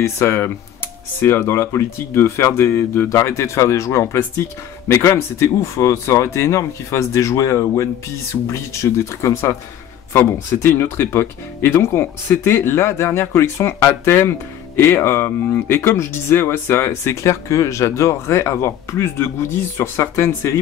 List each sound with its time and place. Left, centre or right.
0.0 s speech: left